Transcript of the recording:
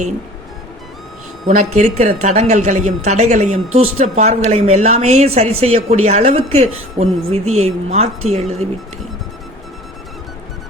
உனக்கு இருக்கிற தடங்கல்களையும் தடைகளையும் துஷ்ட பார்வைகளையும் எல்லாமே சரி செய்யக்கூடிய அளவுக்கு உன் விதியை மாற்றி எழுதிவிட்டேன்.